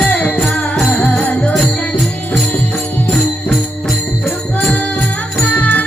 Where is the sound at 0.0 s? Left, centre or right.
Left.